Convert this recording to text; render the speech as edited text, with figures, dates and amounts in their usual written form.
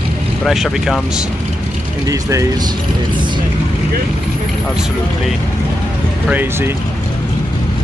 Brescia becomes in these days. It's absolutely crazy.